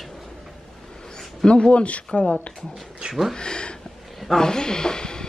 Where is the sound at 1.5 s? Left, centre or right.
Left.